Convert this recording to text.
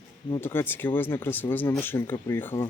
Ну, така цікавезна, красивезна машинка приїхала.